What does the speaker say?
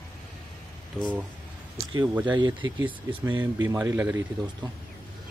तो उसकी वजह ये थी कि इसमें बीमारी लग रही थी दोस्तों।